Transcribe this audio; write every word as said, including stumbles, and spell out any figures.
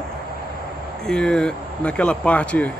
E naquela parte.